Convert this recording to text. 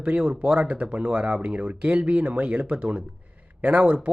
பெரிய ஒரு போராட்டத்தை பண்ணுவாரா அப்படிங்கிற ஒரு கேள்வி நம்ம எழுப்ப தோணுது. ஏன்னா ஒரு